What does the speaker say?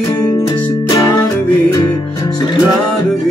C'est plein de vie, c'est plein de vie.